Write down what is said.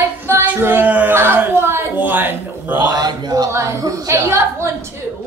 I finally got one. 1, 1. One. Hey, you have 1, 2.